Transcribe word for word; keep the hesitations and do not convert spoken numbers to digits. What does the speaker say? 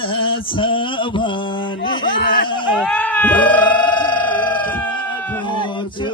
छ भनेर।